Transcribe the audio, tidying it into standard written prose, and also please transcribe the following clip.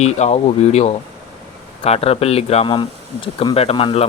ఈ ఆవు వీడియో కాట్రపల్లి గ్రామం, జగ్గంపేట మండలం.